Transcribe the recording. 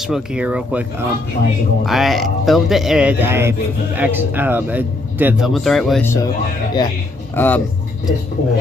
Smokey here real quick. I filmed it and I didn't film it the right way, so yeah.